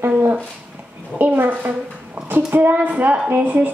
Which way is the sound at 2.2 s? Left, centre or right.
Right.